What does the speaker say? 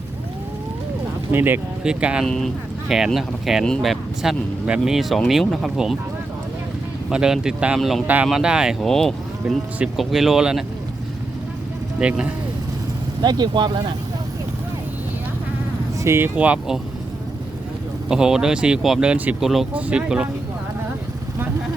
มีเด็กพิการแขนนะครับ แขนแบบสั้นแบบมี2 นิ้วนะครับผม มาเดินติดตามหลวงตามาได้โหเป็น10 กว่ากิโลแล้วนะ เด็กนะ ได้กี่ขวบแล้วนะ4 ขวบโอ้โหเดิน4 ขวบเดิน10 กิโล10 กิโล